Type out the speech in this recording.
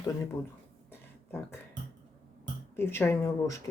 То не буду. Так, пів чайної ложки.